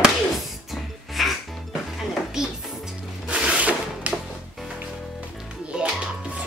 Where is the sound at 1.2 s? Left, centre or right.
Centre.